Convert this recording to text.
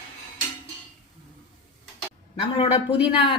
நம்மளோட புதினா.